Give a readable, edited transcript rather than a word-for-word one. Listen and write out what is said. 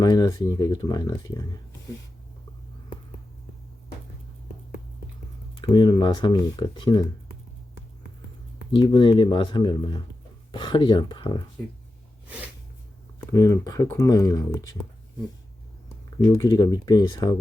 마이너스니까 이것도 마이너스 2 아니야. 그럼 얘는 마3이니까 t는 2분의 1의 마3이 얼마야? 8이잖아, 8. 그럼 얘는 8,0이 나오겠지. 그럼 요 길이가 밑변이 4고.